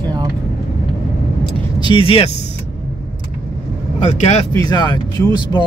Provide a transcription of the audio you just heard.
आप Cheesious अल्कैफ pizza juice.